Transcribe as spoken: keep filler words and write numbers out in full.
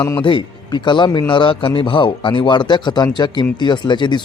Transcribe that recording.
मध्ये पिकाला मिळणारा कमी भाव आणि वाढत्या खतांच्या किमती असल्याचे दिसून.